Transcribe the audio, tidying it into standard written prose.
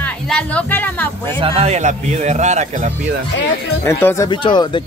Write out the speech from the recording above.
La loca es la más buena. Esa nadie la pide, es rara que la pida. Entonces, bicho, ¿de